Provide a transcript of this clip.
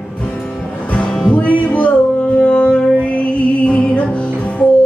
We were worried for.